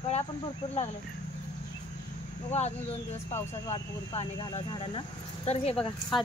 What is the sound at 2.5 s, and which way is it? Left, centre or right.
Speech, left.